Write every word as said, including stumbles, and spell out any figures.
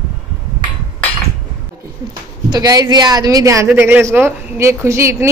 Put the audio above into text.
तो गाइज ये आदमी ध्यान से देख लो इसको, ये खुशी इतनी।